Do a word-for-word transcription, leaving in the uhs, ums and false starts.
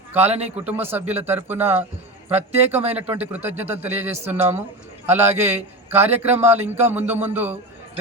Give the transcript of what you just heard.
Colony కుటుంబ సభ్యుల తరపున ప్రత్యేకమైనటువంటి కృతజ్ఞతలు తెలియజేస్తున్నాము. అలాగే కార్యక్రమాలు ఇంకా ముందు ముందు.